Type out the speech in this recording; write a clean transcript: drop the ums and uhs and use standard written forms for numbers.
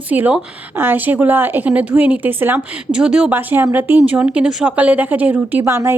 ছিল সেগুলো এখানে ধুয়ে নিতেছিলাম। যদিও বাসায় আমরা তিনজন, কিন্তু সকালে দেখা যায় রুটি বানাই।